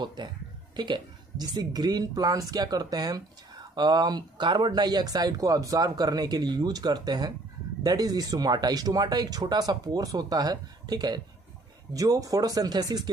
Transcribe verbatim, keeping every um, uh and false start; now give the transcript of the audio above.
होते हैं, ठीक है, जिसे ग्रीन प्लांट्स क्या करते हैं, कार्बन डाइऑक्साइड को अब्जॉर्ब करने के लिए यूज करते हैं, that is stomata. Stomata एक छोटा सा पोर्स होता है, ठीक है, जो फोटोसिंथेसिस के।